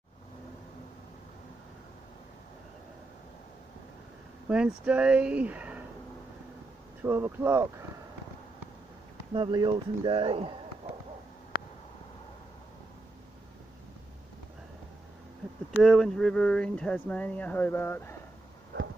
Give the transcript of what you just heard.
Wednesday, 12 o'clock. Lovely autumn day. At the Derwent River in Tasmania, Hobart.